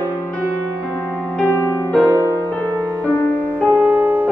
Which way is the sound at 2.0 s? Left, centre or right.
Right.